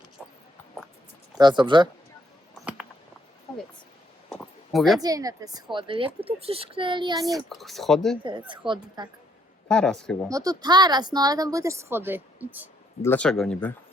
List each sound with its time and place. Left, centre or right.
0.2 s music: centre
1.4 s speech: centre
2.6 s a sound: centre
4.3 s a sound: centre
4.9 s speech: centre
7.3 s speech: centre
8.2 s speech: centre
9.6 s speech: centre
10.2 s speech: centre
13.0 s speech: centre